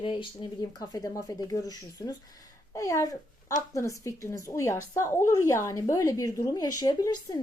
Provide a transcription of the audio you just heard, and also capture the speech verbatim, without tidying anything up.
İşte ne bileyim kafede mafede görüşürsünüz. Eğer aklınız fikriniz uyarsa olur yani, böyle bir durum yaşayabilirsiniz.